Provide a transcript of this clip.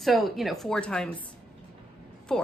So, you know, 4 times 4.